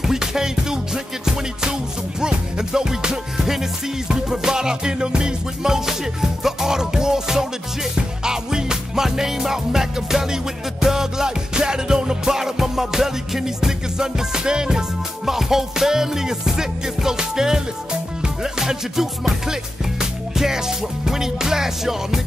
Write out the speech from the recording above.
We came through drinking 22s of brew, and though we drink Hennessy's, we provide our enemies with more shit. The art of war so legit. I read my name out Machiavelli with the thug life tatted on the bottom of my belly. Can these niggas understand this? My whole family is sick, it's so scandalous. Let me introduce my clique. Castro, when he blast y'all, niggas.